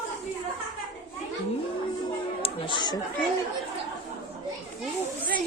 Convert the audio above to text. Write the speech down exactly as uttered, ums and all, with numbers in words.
М, А що тут?